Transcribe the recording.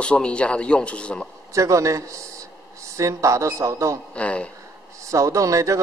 说明一下它的用处是什么？这个呢，先打到手动，哎，手动呢这个。